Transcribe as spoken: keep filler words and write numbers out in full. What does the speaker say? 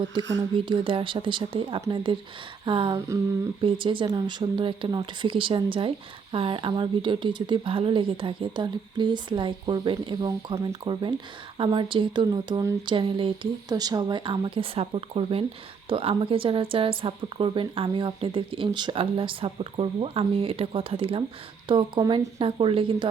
কোনো ভিডিও দেওয়ার সাথে সাথে আপনাদের পেজে যেন সুন্দর একটা নোটিফিকেশান যায়। আর আমার ভিডিওটি যদি ভালো লেগে থাকে তাহলে প্লিজ লাইক করবেন এবং কমেন্ট করবেন। আমার যেহেতু নতুন চ্যানেলে এটি, তো সবাই আমাকে সাপোর্ট করবেন। তো আমাকে যারা যারা সাপোর্ট করবেন আমিও আপনাদেরকে ইনশাআল্লাহ সাপোর্ট করব, আমিও এটা কথা দিলাম। তো কমেন্ট না করলে কিন্তু।